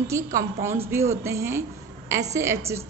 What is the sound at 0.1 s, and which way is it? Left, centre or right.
A woman's voice, centre.